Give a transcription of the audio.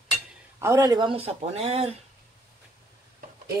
Ahora le vamos a poner.